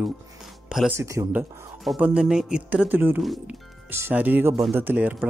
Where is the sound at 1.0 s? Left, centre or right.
Right.